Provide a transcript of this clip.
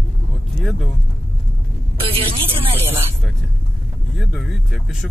Вот еду. Поверните налево. Кстати, еду, видите, а.